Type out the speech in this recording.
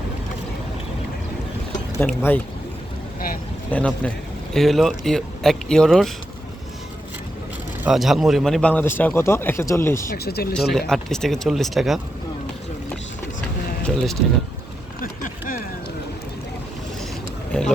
নেন ভাই, নেন আপনি। এই হলো 1 ইউরোর ঝালমুড়ি, মানে বাংলাদেশ টাকা কত? 140। 140। 38 থেকে 40 টাকা, 40 টাকা।